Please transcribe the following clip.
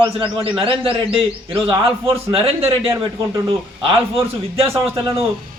కావాల్సినటువంటి నరేందర్ రెడ్డి ఈరోజు all force Narender Reddy అని పెట్టుకుంటుండు. ఆల్ ఫోర్స్ విద్యా సంస్థలను.